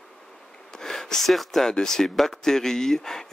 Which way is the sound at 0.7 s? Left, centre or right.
Centre.